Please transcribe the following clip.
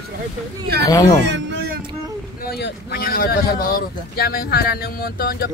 Vamos. No, yo, mañana va para Salvador usted. Ya me enjarané un montón. Yo.